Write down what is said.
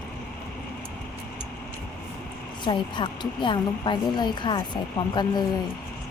ใส่ผักทุกอย่างลงไปได้เลยค่ะ ใส่พร้อมกันเลย